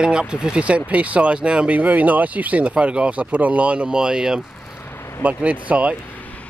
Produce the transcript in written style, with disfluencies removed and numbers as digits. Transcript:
Getting up to 50-cent piece size now and being very nice. You've seen the photographs I put online on my my GLID site.